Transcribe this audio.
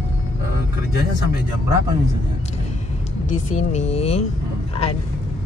Kerjanya sampai jam berapa misalnya? Di sini.